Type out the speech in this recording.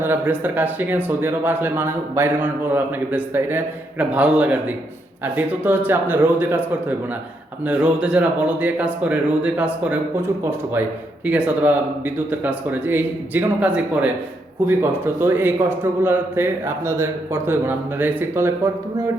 আপনারা ব্রেস্তার কাজ শিখেন, সৌদি আরব আসলে মানে বাইরের মানুষ বলবে আপনাকে ব্রেস্তা, এটা একটা ভালো লাগার দিক। আর দ্বিতীয়ত হচ্ছে আপনার রৌদে কাজ করতে হবে না। আপনার রৌদে যারা বল দিয়ে কাজ করে, রৌদে কাজ করে প্রচুর কষ্ট পায়, ঠিক আছে, অথবা বিদ্যুতের কাজ করে, যে এই যে কোনো কাজই করে খুবই কষ্ট। তো এই কষ্টগুলোতে আপনাদের করতে হবে না, আপনারা এসির তলে করতে।